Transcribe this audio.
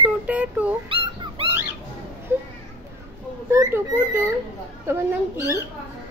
Two Putu Putu, তোমার নাম কি?